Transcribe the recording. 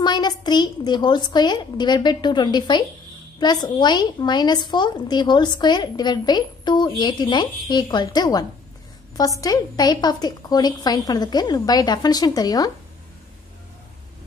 Minus 3 the whole square divided by 225 plus y minus 4 the whole square divided by 289 equal to 1. First type of the conic find பண்ணதுக்கு by definition தெரியும்.